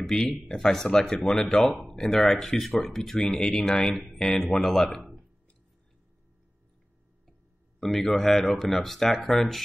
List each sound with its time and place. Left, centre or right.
0.0 s speech: centre
7.8 s speech: centre